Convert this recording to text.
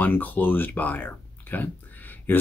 One closed buyer, okay? Here's